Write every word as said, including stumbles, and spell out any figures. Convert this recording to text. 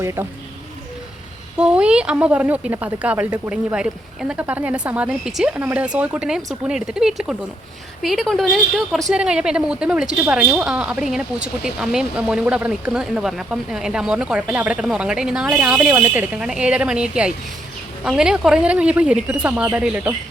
കേട്ടോ. പോയി അമ്മ പറഞ്ഞു പിന്നെ പതുക്കെ അവളുടെ കൂടെ ഇങ്ങി വരും എന്നൊക്കെ പറഞ്ഞ് എന്നെ സമാധാനിപ്പിച്ച് നമ്മുടെ സോയ്ക്കുട്ടിനെയും സുട്ടൂനെയും എടുത്തിട്ട് വീട്ടിൽ കൊണ്ടുവന്നു. വീട്ടിൽ കൊണ്ടുവന്നിട്ട് കുറച്ച് നേരം കഴിഞ്ഞപ്പോൾ എന്റെ മൂത്തമ്മ വിളിച്ചിട്ട് പറഞ്ഞു, ആ, അവിടെ ഇങ്ങനെ പൂച്ചക്കുട്ടി അമ്മയും മോനും കൂടെ അവിടെ നിൽക്കുന്നു എന്ന് പറഞ്ഞു. അപ്പം എന്റെ അമ്മോറിന് കുഴപ്പമില്ല, അവിടെ കിടന്ന് ഉറങ്ങട്ടെ, ഇനി നാളെ രാവിലെ വന്നിട്ട് എടുക്കാം, കാരണം ഏഴര മണിയൊക്കെ ആയി. അങ്ങനെ കുറേ നേരം കഴിഞ്ഞപ്പോൾ എനിക്കൊരു സമാധാനമില്ല കേട്ടോ.